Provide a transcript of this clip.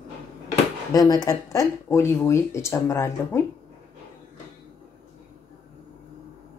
በመቀጠል olive oil እጨምራለሁኝ።